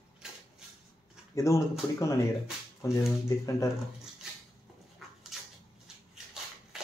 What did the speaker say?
இது உனக்கு பிடிக்கும்னு நினைக்கிறேன், கொஞ்சம் டிஃப்ரெண்ட்டாக இருக்கும்.